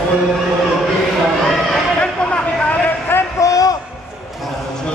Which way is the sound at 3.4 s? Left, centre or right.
Left.